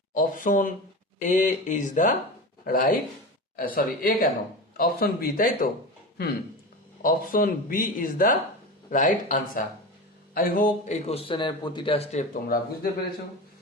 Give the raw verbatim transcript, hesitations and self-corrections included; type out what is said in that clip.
Option A is the right, sorry, A কেন, option B, তাই তো? হুম, option B is the right answer. I hope এই কোশ্চেনের প্রতিটা স্টেপ তোমরা বুঝতে পেরেছো।